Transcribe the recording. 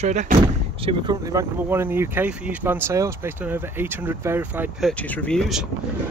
Trader. See, we're currently ranked number 1 in the UK for used van sales based on over 800 verified purchase reviews.